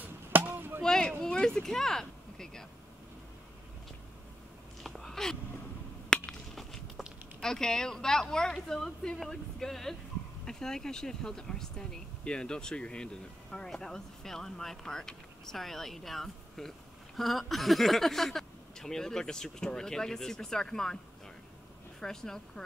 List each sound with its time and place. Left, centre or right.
0.0 s chop: right
0.8 s speech: centre
1.2 s a sound: centre
4.8 s a sound: centre
7.3 s speech: centre
22.0 s speech: centre